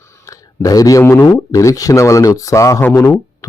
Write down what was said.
ధైర్యమును, నిరీక్షణ వలని ఉత్సాహమును.